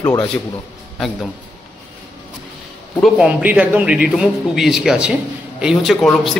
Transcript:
Floor আছে পুরো একদম পুরো কমপ্লিট, একদম ready to move 2 BHK আছে। এই হচ্ছে কলপসি।